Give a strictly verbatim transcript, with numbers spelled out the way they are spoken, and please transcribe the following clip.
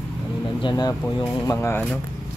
Ano, nandyan na po yung mga ano.